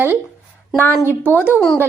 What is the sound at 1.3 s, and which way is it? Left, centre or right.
Speech, centre.